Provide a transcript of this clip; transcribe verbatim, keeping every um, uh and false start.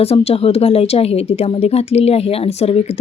चमचा हळद घालायची आहे, ती त्यामध्ये घातलेली आहे आणि सर्व एकत्र.